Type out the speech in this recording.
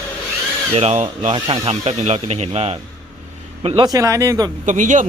เดี๋ยวเรารอให้ช่างทำแป๊บนึงเราจะได้เห็นว่า มันรถเชียงรายนี่ก็มีเยอะ